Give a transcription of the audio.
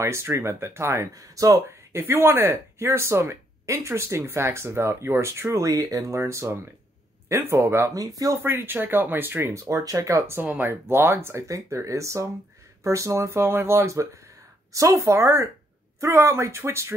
My stream at that time. So if you want to hear some interesting facts about yours truly and learn some info about me, feel free to check out my streams or check out some of my vlogs. I think there is some personal info on my vlogs, but so far, throughout my Twitch stream,